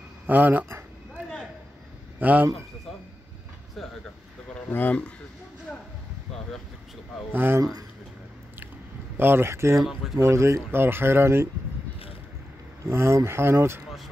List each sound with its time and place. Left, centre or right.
0.3 s speech: right
2.1 s a man's voice: right
4.6 s speech: left
7.3 s speech: right
9.1 s speech: right
12.8 s speech: right